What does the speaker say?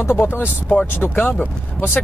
O botão Sport do câmbio, você